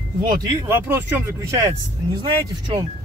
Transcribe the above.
Вот, и вопрос в чем заключается? Не знаете, в чем?